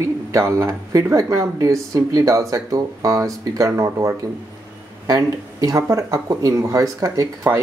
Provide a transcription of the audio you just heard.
डालना है। फीडबैक में आप सिंपली डाल सकते हो speaker not working. And यहाँ पर आपको इनवॉइस का एक फाइल।